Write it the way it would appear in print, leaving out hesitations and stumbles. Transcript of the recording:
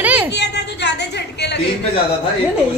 किया था तो ज्यादा झटके लगे। 3 पे ज्यादा था, एक।